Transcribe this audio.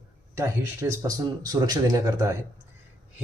त्या हीट स्ट्रेसपासून सुरक्षा देण्याकरता आहे.